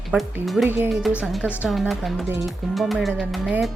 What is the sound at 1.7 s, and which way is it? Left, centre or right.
Speech, centre.